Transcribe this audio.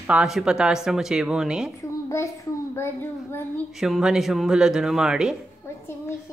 పాశుపతాస్త్రము చేబూని Shumbha నిశుంభుల దునుమాడి.